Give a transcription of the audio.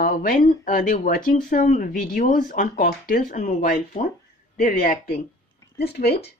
When they're watching some videos on cocktails on mobile phone, they're reacting. Just wait.